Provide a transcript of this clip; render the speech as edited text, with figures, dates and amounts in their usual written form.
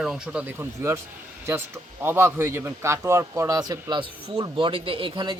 অংশটা দেখুন viewers, just অবাক হয়ে যাবেন। কাটওয়ার্ক করা আছে, প্লাস ফুল বডিতে এখানে।